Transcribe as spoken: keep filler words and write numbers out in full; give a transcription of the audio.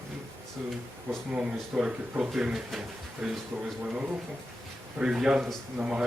Це в основному історики-противники українського визвольного руху, прив'яз- намагаються.